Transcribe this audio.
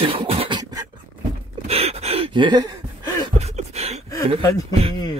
예? 아니.